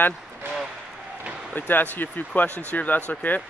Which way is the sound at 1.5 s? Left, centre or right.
Left.